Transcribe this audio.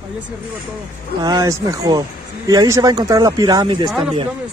Ahí hacia arriba todo. Ah, es mejor. Y ahí se va a encontrar las pirámides también.